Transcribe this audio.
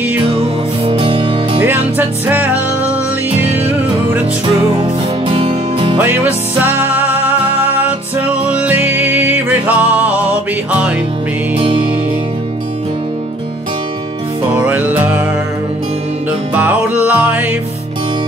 Youth, and to tell you the truth, I was sad to leave it all behind me, for I learned about life.